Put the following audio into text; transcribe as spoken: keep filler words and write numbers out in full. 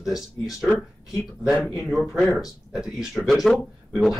This Easter. Keep them in your prayers. At the Easter Vigil, we will